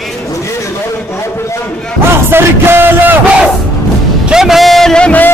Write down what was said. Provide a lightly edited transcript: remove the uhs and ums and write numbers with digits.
مدير إدارة قوات الأمن. أحسن رجاله بس جمال يا.